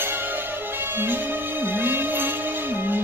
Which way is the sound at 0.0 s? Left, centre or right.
Right.